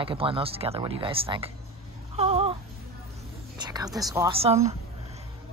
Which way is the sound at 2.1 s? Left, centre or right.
Centre.